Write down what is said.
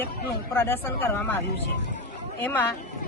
નું પ્રદર્શન કરવામાં આવ્યું છે. એમાં.